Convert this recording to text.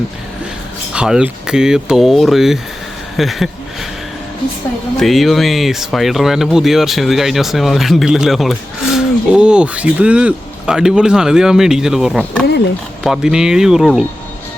Hulk, Thor, ദൈവമേ, സ്പൈഡർമാന്റെ പുതിയ version. ഇത് കഴിഞ്ഞ ദിവസം ഞാൻ കണ്ടില്ലല്ലോ നമ്മള്. ഓ, ഇത് അടിപൊളി സാധനം. ഇത് ഞാൻ മേടിക്കും ചിലപ്പോൾ. 17 യൂറോ ഉള്ളൂ.